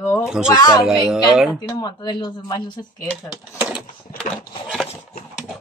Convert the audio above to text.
Con su ¡Wow! Me encanta. cargador. Tiene un montón de luces, más luces que eso.